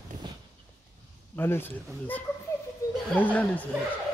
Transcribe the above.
Allez-y, allez-y. Allez-y, allez-y.